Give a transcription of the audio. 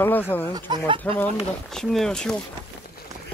한라산은 정말 탈만합니다. 쉽네요, 쉬워.